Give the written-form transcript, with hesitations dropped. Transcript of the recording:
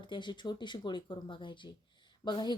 अशी छोटीशी गोळी करून बघायची. बघा ही.